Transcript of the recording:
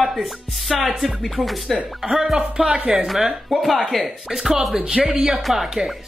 This scientifically proven study? I heard it off a podcast, man. What podcast? It's called the JDF Podcast.